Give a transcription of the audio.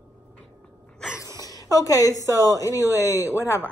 Okay, so anyway, what have